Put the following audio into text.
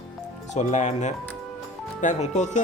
ส่วนแลนนะ แลนของตัวเครื่อง